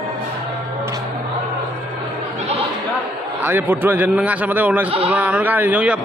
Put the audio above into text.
Ayo bodoh jenengan sama teh ono anu kan nyong ya.